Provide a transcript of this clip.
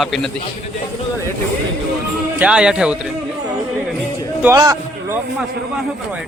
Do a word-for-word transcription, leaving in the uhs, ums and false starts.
તાપી નદી ક્યાં હેઠે ઉતરી? તોળા લોકમાં શરમા શું કરવા?